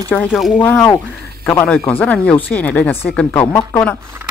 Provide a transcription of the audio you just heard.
Chưa, hay chưa? Wow. Các bạn ơi, còn rất là nhiều xe này. Đây là xe cần cầu móc các bạn ạ.